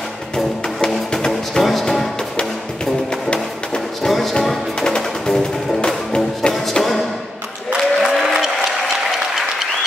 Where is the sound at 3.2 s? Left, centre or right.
Centre.